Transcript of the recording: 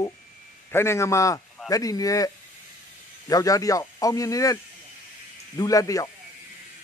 ထိုင်းနိုင်ငံမှာရက်တည်နေတဲ့ယောက်ျားတစ်ယောက်အောင်မြင်နေတဲ့လူလက်တစ်ယောက်။